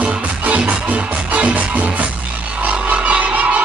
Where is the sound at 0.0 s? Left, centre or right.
Right.